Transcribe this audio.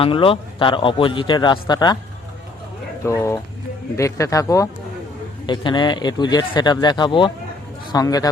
ভাঙলো তার অপোজিটের রাস্তাটা। তো দেখতে থাকো, এখানে A to Z set দেখাবো, সঙ্গে থাকো।